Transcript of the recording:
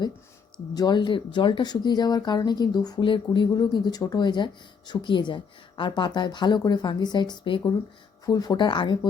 জলটা শুকিয়ে যাওয়ার কারণে কিন্তু ফুলের কুঁড়িগুলোও কিন্তু ছোট হয়ে যায়, শুকিয়ে যায়। আর পাতায় ভালো করে ফাঙ্গিসাইড স্প্রে করুন ফুল ফোটার আগে।